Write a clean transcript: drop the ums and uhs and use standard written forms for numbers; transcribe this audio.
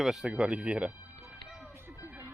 Tego Oliwiera.